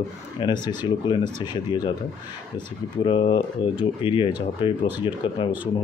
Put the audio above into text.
Anaesthesia, local anaesthesia दिया जाता है, जैसे कि पूरा जो एरिया है जहाँ पे प्रोसीजर करना है वो सुन।